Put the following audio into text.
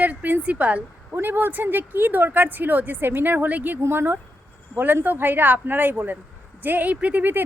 Principal উনি বলছেন যে কি দরকার ছিল যে সেমিনার হলে গিয়ে ঘুমানোর? বলেন তো ভাইরা, আপনারাই বলেন যে এই পৃথিবীতে।